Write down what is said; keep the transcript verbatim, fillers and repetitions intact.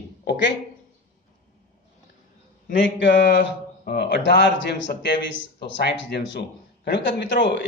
Okay, ને એક અઢાર જેમ સત્યાવીસ તો સાઠ જેમ શું? ઘણી વખત મિત્રો.